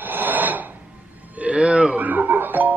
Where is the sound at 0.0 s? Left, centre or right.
Right.